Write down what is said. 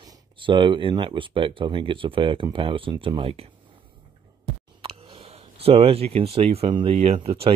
So in that respect, I think it's a fair comparison to make. So as you can see from the